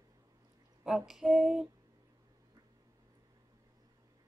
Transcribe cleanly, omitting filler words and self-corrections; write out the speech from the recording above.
Okay.